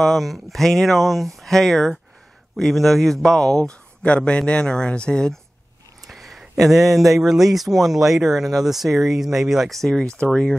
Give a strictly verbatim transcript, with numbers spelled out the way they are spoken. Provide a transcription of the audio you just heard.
Um, painted on hair, even though he was bald, got a bandana around his head. And then they released one later in another series, maybe like series three or